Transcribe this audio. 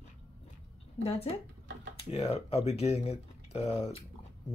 That's it? Yeah, I'll be getting it.